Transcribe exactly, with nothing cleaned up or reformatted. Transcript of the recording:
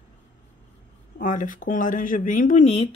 Olha, ficou um laranja bem bonito.